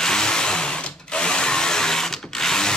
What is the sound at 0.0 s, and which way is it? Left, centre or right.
Drill, centre.